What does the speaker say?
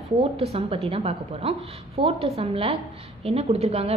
Fourth some பற்றி தான் பார்க்க போகிறோம். ஃபோர்த்து சம்மில் என்ன கொடுத்துருக்காங்க?